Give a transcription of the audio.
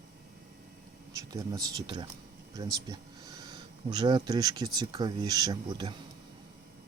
14,3. В принципі, вже трішки цікавіше буде.